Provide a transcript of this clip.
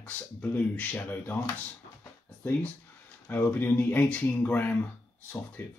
Blue Shadow darts. That's these. We'll be doing the 18 gram soft tip.